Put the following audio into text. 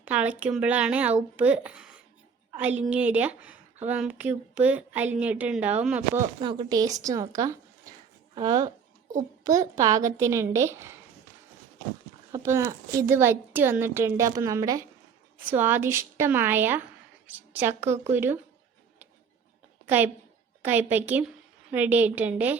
തിളയ്ക്കുമ്പോഴാണ് ആ ഉപ്പ് അലിഞ്ഞു വരിക. അപ്പോൾ നമുക്ക് ഉപ്പ് അലിഞ്ഞിട്ടുണ്ടാവും. അപ്പോൾ നമുക്ക് ടേസ്റ്റ് നോക്കാം. ആ ഉപ്പ് പാകത്തിനുണ്ട്. അപ്പോൾ ഇത് വറ്റി വന്നിട്ടുണ്ട്. അപ്പോൾ നമ്മുടെ സ്വാദിഷ്ടമായ ചക്കക്കുരു കയ്പ്പയ്ക്കും റെഡി ആയിട്ടുണ്ട്.